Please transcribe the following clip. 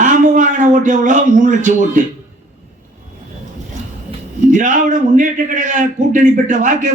நாம வாங்கின ஓட்டு எவ்வளோ? 3 லட்சம் ஓட்டு. திராவிட முன்னேற்ற கழக கூட்டணி பெற்ற வாக்கு.